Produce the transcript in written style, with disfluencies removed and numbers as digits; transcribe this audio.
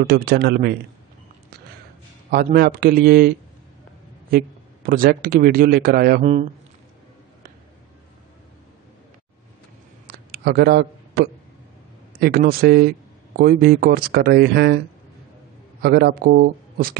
YouTube channel में। आज मैं आपके लिए एक प्रोजेक्ट की वीडियो लेकर आया हूं। अगर आप इग्नू से कोई भी कोर्स कर रहे हैं, अगर आपको उसके